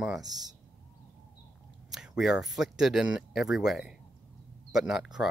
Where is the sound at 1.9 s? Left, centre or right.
Centre.